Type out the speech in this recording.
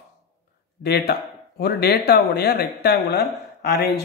data. ஒரு டேட்டாவுடைய rectangular arrangement.